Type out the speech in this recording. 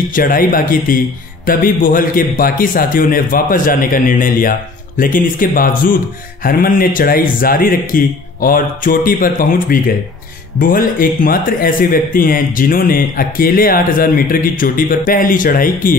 चढ़ाई बाकी थी, तभी बुहल के बाकी साथियों ने वापस जाने का निर्णय लिया, लेकिन इसके बावजूद हरमन ने चढ़ाई जारी रखी और चोटी पर पहुंच भी गए। बुहल एकमात्र ऐसे व्यक्ति हैं जिन्होंने अकेले 8000 मीटर की चोटी पर पहली चढ़ाई की।